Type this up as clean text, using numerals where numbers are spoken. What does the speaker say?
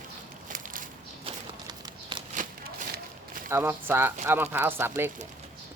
เอามะพร้าวสับเล็กเนี่ย